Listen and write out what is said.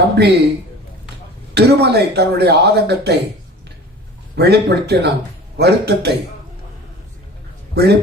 தம்பி திருமலை தன்னுடைய ஆதங்கத்தை வெளிப்படுத்தினான், வருத்தத்தை.